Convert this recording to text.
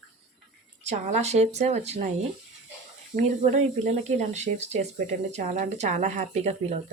చాలా షేప్సే వచ్చినాయి. మీరు కూడా మీ పిల్లలకి ఇలాంటి షేప్స్ చేసి పెట్టండి. చాలా అంటే చాలా హ్యాపీగా ఫీల్ అవుతారు.